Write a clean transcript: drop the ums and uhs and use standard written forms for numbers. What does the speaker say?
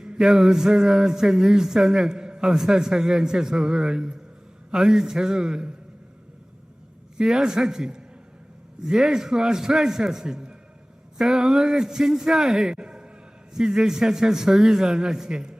या मतदानाच्या निमित्तानं आपल्या सगळ्यांच्या समोर आली. आम्ही ठरवलं की यासाठी देश वाचवायचा असेल तर आम्हाला चिंता आहे की देशाच्या संविधानाची आहे.